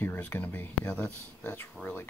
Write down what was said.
Here is going to be. Yeah, that's really